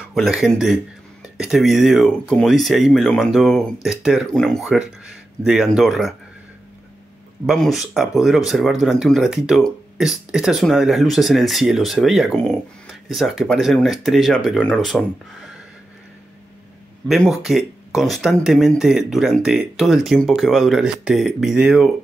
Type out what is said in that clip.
Hola gente, este video, como dice ahí, me lo mandó Esther, una mujer de Andorra. Vamos a poder observar durante un ratito, esta es una de las luces en el cielo, se veía como esas que parecen una estrella, pero no lo son. Vemos que constantemente durante todo el tiempo que va a durar este video.